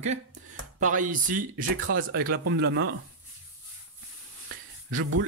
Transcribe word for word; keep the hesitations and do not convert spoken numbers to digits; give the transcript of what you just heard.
Ok? Pareil ici, j'écrase avec la paume de la main. Je boule.